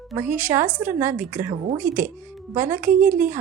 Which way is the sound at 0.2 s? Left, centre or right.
Centre.